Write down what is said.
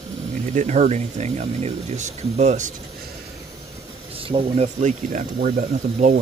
I mean, it didn't hurt anything. I mean, it would just combust. Slow enough leak, you don't have to worry about nothing blowing.